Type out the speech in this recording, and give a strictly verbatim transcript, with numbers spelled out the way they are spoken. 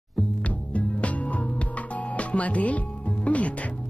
Модель? Нет.